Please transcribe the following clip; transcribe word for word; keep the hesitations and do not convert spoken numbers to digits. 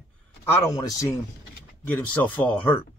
I don't want to see him get himself all hurt.